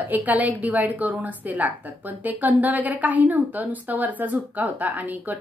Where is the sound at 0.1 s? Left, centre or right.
Right.